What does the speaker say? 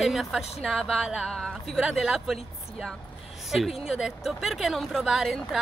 Mi affascinava la figura della polizia. Sì. E quindi ho detto, perché non provare a entrare?